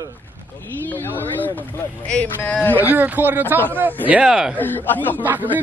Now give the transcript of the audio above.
Hey, man. You recording the top of that? Yeah.